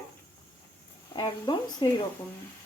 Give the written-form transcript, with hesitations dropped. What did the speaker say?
একদম সেই রকমই।